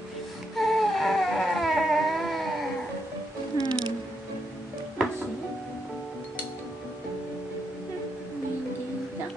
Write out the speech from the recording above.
うん。おいしい？